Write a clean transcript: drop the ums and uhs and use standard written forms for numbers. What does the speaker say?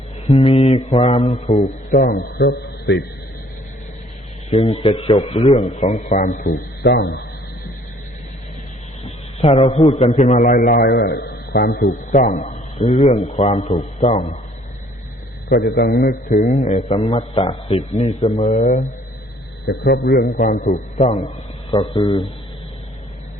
มีความถูกต้องครบ10จึงจะจบเรื่องของความถูกต้อง ถ้าเราพูดกันขึ้นมาลอยๆว่าความถูกต้องหรือเรื่องความถูกต้อง ก็จะต้องนึกถึงสัมมัตตสิบนี่เสมอ จะครบเรื่องความถูกต้องก็คือ